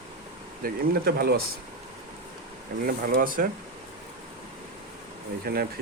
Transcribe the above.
দেখ, এমনিতে ভালো আছে, এমনি ভালো আছে। এখানে।